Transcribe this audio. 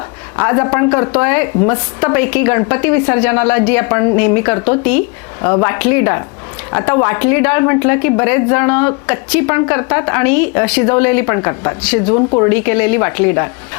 आज आपण करतोय मस्तपैकी गणपती विसर्जनाला जी आपण नेहमी करतो ती वाटली डाळ. आता वाटली डाळ म्हटलं की बरेच जण कच्ची पण करतात आणि शिजवलेली पण करतात, शिजवून कोरडी केलेली वाटली डाळ.